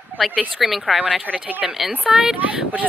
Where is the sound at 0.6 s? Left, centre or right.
Centre.